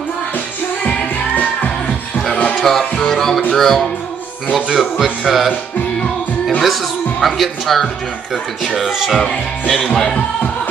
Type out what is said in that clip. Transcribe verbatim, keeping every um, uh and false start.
That on top, throw it on the grill, and we'll do a quick cut. And this is, I'm getting tired of doing cooking shows, so anyway.